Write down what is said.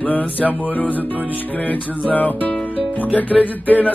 Lance amoroso, eu tô descrentezão, porque acreditei na